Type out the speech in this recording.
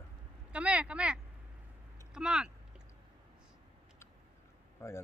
Come here, come here. Come on.